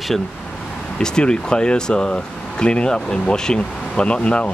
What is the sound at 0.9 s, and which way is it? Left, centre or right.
Speech, centre.